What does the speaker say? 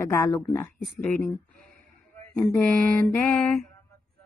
Tagalog na. He's learning. And then there.